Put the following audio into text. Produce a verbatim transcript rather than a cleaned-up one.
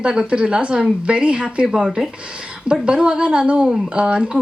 ಅಂತ ಗೊತ್ತಿರಲಿಲ್ಲ, so I am very happy about it. But ಬರುವಾಗ ನಾನು ಅನ್ಕೊ.